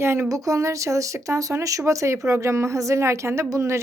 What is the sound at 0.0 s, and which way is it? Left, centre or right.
Speech, right.